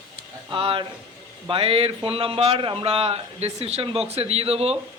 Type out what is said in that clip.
আর ভাইয়ের phone number আমরা description বক্সে দিয়ে দেবো।